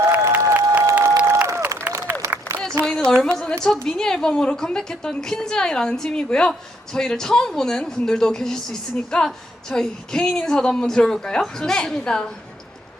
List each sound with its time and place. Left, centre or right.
0.1 s applause: right
2.8 s a sound: centre
3.2 s speech: centre